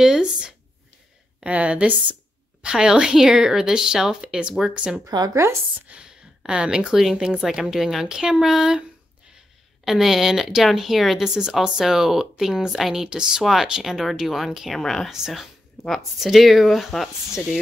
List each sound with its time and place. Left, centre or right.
0.0 s speech: centre
1.4 s a woman's voice: right
2.6 s speech: centre
5.3 s speech: right
5.9 s speech: centre
9.8 s speech: centre
14.7 s speech: centre
15.0 s speech: centre